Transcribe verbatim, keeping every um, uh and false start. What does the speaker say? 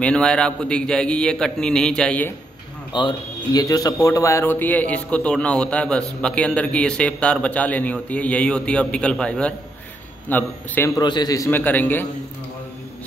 Main wire आपको दिख जाएगी, ये कटनी नहीं चाहिए। और ये जो सपोर्ट वायर होती है इसको तोड़ना होता है बस, बाकी अंदर की ये सेफ तार बचा लेनी होती है। यही होती है ऑप्टिकल फाइबर। अब सेम प्रोसेस इसमें करेंगे।